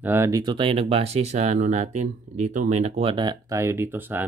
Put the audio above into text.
Dito tayo nagbase sa ano natin. Dito may nakuha tayo dito sa